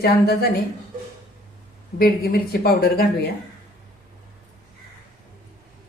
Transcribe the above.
अंदाजाने बेडगी मिरची पावडर घालूया.